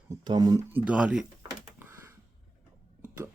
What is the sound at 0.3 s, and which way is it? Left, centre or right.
Speech, right.